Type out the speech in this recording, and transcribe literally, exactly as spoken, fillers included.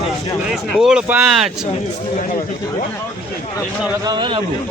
સોળ પાંચ.